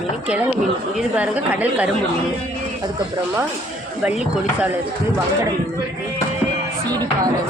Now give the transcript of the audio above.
மீன், கிழங்கு மீன். இது பாருங்க, கடல் கரும்பு மீன். அதுக்கப்புறமா வள்ளி கொடிசாலை இருக்குது, வங்கட மீன் இருக்குது, சீடி பாறை.